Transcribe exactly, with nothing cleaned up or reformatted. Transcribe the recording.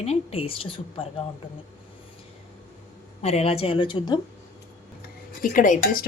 Taste సూపర్గా ఉంటుంది. మరి ఎలా చేయాలో చూద్దాం. ఇక్కడైతే.